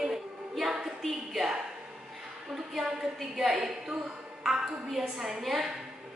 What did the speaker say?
Yang ketiga, untuk yang ketiga itu aku biasanya